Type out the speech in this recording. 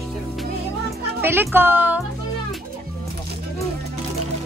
Pili ko.